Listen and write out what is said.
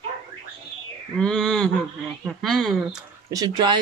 We should try.